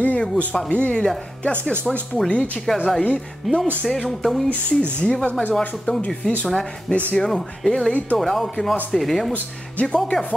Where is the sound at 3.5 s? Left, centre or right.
Centre.